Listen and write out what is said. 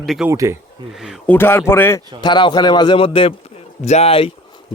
দিকে উঠে। উঠার পরে তারা ওখানে মাঝে মধ্যে যায়।